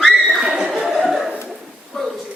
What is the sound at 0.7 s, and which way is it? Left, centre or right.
Chuckle, centre.